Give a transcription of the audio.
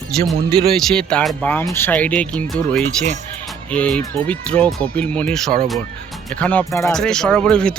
যে মন্দির রয়েছে তার বাম সাইডে কিন্তু রয়েছে এই পবিত্র কপিলমুনির সরোবর। এখানেও আপনারা এই সরোবরের ভিতর।